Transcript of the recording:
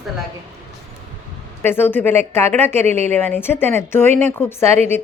લાગે. આપણે સૌથી પહેલાં એક કાગડા કેરી લઈ લેવાની છે, તેને ધોઈને ખૂબ સારી રીતે.